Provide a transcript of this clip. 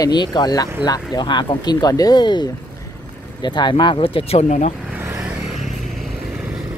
นี้ก่อนละเดี๋ยวหาของกินก่อนเด้อ อย่าถ่ายมากรถจะชนเนาะ